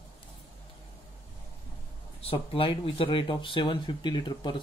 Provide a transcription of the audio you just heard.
Supplied with a rate of 750 liter per.